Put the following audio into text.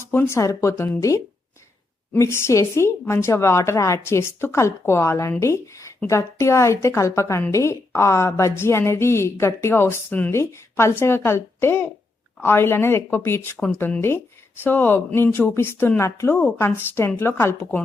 Spoon సరిపోతుంది. Mix చేసి మంచిగా వాటర్ యాడ్ చేస్తూ కలుపుకోవాలండి. గట్టిగా అయితే కలపకండి, ఆ బజ్జీ అనేది గట్టిగా వస్తుంది. పల్చగా కలిపితే ఆయిల్ అనేది ఎక్కువ పీల్చుకుంటుంది. సో నేను చూపిస్తున్నట్లు కన్సిస్టెంట్లో కలుపుకోండి.